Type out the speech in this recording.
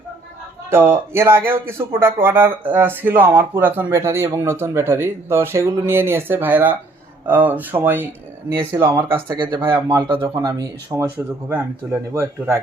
তো এর আগেও কিছু প্রোডাক্ট অর্ডার ছিল আমার, পুরাতন ব্যাটারি এবং নতুন ব্যাটারি, তো সেগুলো নিয়ে নিয়েছে ভাইরা। সময় নিয়েছিল আমার কাছ থেকে যে ভাইয়া মালটা যখন আমি সময় সুযোগ হবে আমি তুলে নিব, একটু রাখ।